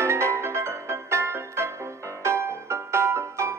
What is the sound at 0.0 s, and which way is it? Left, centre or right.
Music, right.